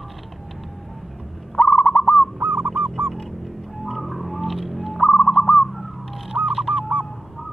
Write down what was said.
(no speech)